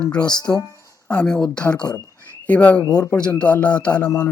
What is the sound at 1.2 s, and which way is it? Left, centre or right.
Speech, centre.